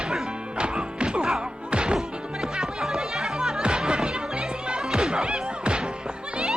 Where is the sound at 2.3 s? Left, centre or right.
Centre.